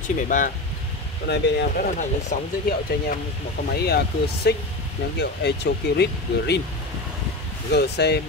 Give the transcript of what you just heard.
973. Hôm nay bên em rất hân hạnh lên sóng giới thiệu cho anh em một con máy cưa xích nhãn hiệu Ecokirit Green GC.